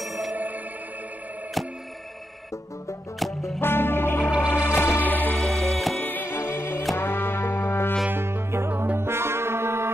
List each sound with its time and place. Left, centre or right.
0.0 s music: centre
0.3 s music: right
3.2 s music: centre
3.6 s music: left
5.4 s music: centre
5.9 s music: left
8.1 s music: right